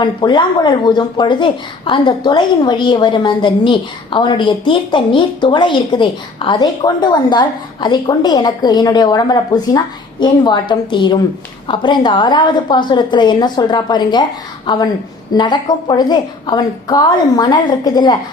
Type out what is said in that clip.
புல்லாங்குழல் ஊதும் பொழுது அந்த துளையின் வழியே வரும் அந்த நீர், அவனுடைய தீர்த்த நீர் துவளை இருக்குதே, அதை கொண்டு வந்தால், அதை கொண்டு எனக்கு என்னுடைய உடம்புல பூசினா என் வாட்டம் தீரும். அப்புறம் இந்த ஆறாவது பாசுரத்தில் என்ன சொல்றா பாருங்க. அவன் நடக்கும் பொழுது அவன் கால் மணல் இருக்குதுல்ல,